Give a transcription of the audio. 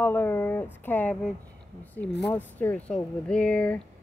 Collards, cabbage. You see mustards over there.